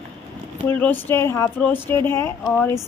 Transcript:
Full roasted, half roasted है। और इस।